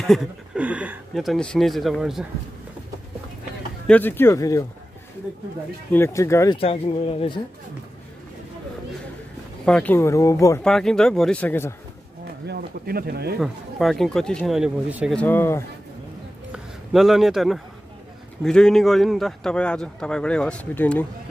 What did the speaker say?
यहाँ त निस्किने चाहिँ तपाईँहरू चाहिँ। यो चाहिँ के हो फेरि? हो इलेक्ट्रिक गाडी चार्जिङ गरिरहेको रहेछ। पार्किङहरू पार्किङ त भरिसकेछ। हामी आउँदा कति नै थिएन है। पार्किङ कति थिएन, अहिले भरिसकेछ। ल ल नि यता हेर्नु, भिडियो इन्डिङ गरिदिनु नि त तपाईँ, आज तपाईँबाटै होस् भिडियो इन्डिङ।